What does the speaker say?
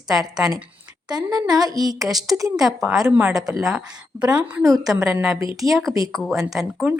ಇರ್ತಾನೆ. ತನ್ನನ್ನು ಈ ಕಷ್ಟದಿಂದ ಪಾರು ಮಾಡಬಲ್ಲ ಬ್ರಾಹ್ಮಣೋತ್ತಮರನ್ನು ಭೇಟಿಯಾಗಬೇಕು ಅಂತ ಅಂದ್ಕೊಂಡು.